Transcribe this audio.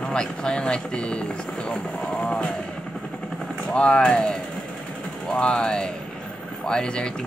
I don't like playing like this. Come on. Why? Why? Why does everything